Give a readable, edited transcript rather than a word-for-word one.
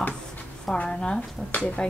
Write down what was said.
Far enough. Let's see if I